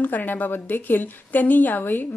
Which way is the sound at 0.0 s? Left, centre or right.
Left.